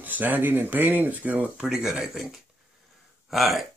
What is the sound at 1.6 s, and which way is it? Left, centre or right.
Speech, centre.